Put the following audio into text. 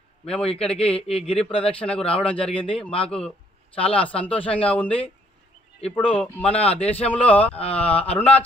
మేము ఇక్కడికి ఈ గిరి ప్రదక్షిణకు రావడం జరిగింది. మాకు చాలా సంతోషంగా ఉంది. ఇప్పుడు మన దేశంలో అరుణాచల్.